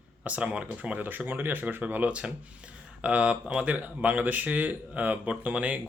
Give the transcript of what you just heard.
আসসালামু আলাইকুম সমাজ দর্শক মণ্ডলী, আশা করি সবাই ভালো আছেন। আমাদের বাংলাদেশে বর্তমানে।